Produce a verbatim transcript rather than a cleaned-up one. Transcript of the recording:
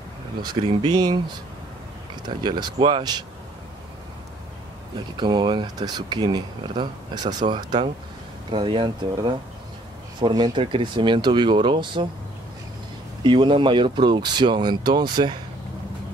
Los green beans, aquí está el squash. Y aquí, como ven, está el zucchini, ¿verdad? Esas hojas están radiantes, ¿verdad? Fomenta el crecimiento vigoroso y una mayor producción. Entonces,